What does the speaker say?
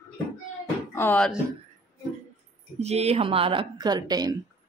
और ये हमारा कर्टेन।